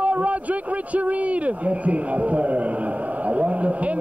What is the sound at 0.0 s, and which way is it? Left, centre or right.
A man's voice, right.